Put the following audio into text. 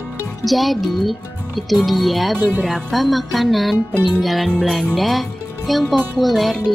Jadi, itu dia beberapa makanan peninggalan Belanda yang populer di